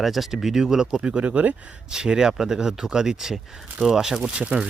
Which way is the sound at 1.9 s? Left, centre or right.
Centre.